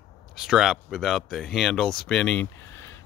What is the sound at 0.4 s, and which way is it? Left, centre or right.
Speech, centre.